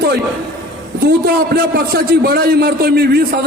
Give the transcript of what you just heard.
जो तो आपल्या पक्षाची बडाई मारतोय, मी 20,000.